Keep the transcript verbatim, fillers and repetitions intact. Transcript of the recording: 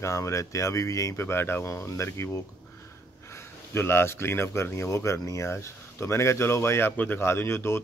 काम रहते हैं। अभी भी यहीं पे बैठा हुआ हूँ, अंदर की वो जो last clean up करनी है वो करनी है आज। तो मैंने कहा चलो भाई आपको दिखा दूँ जो दो।